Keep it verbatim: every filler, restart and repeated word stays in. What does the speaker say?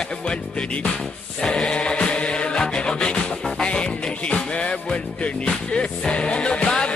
Vois le tonique. C'est l'apérobic. Elle gym, vois le tonique. On ne va.